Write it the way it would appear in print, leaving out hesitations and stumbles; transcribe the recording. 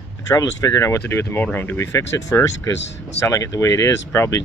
The trouble is figuring out what to do with the motorhome. Do we fix it first? Because selling it the way it is probably